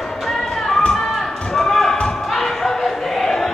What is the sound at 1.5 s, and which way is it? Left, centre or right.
Basketball bounce, centre.